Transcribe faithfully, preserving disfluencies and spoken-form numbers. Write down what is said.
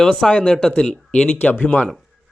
വ്യവസായ നേട്ടത്തിൽ എനിക്ക് അഭിമാനം.